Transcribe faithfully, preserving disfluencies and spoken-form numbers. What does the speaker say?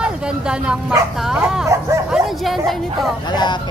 Ganda ng mata. Ano gender nito? Lalaki.